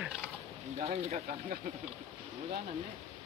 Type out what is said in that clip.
Jangan kakak. Bukan nih.